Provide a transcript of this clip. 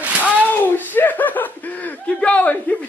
Oh, shit! Keep going, keep